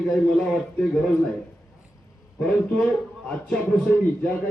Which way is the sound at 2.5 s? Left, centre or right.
Centre.